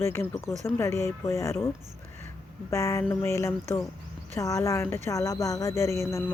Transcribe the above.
ఊరేగింపు కోసం రెడీ అయిపోయారు. బ్యాండ్ మేళంతో చాలా అంటే చాలా బాగా జరిగిందన్నమాట.